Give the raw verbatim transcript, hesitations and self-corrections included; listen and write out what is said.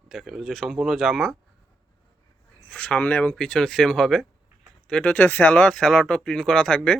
দেখেন, এই যে সম্পূর্ণ জামা সামনে এবং পিছনে সেম হবে। তো এটা হচ্ছে সালোয়ার, সালোয়ারটাও প্রিন্ট করা থাকবে।